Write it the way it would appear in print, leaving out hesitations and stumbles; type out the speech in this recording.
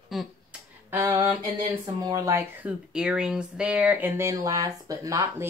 And then some more like hoop earrings there. And then last but not least,